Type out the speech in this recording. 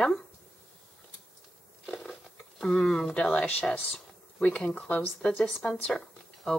Delicious. We can close the dispenser.